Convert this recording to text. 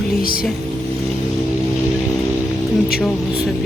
Лісі. Нічого собі.